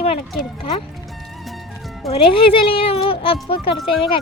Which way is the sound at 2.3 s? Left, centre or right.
Left.